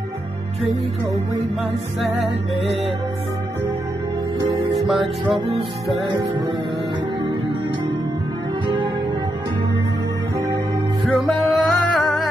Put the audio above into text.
Take away my sadness, ease my troubles, that's what you do. Fill my life.